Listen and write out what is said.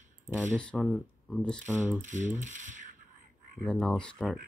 Yeah, this one I'm just gonna review, and then I'll start.